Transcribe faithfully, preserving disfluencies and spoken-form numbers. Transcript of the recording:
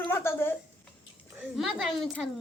মাথা দে। মাথা আমি ছাড়বো।